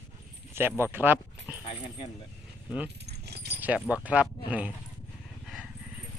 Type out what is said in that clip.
แซ่บบ่ครับ ขายแห้งๆเลย แซ่บบ่ครับนี่